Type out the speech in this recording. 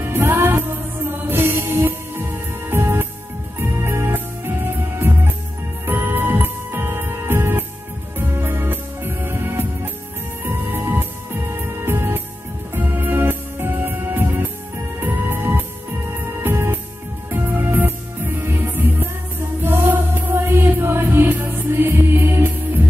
Благослови. Цвіте садок твої долі рослин.